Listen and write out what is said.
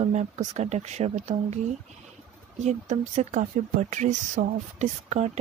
तो मैं आपको इसका टेक्सचर बताऊंगी। ये एकदम से काफ़ी बटरी सॉफ्ट इसका।